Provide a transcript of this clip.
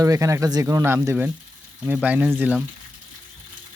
এখানে একটা যে কোনো নাম দেবেন, আমি বাইন্যান্স দিলাম।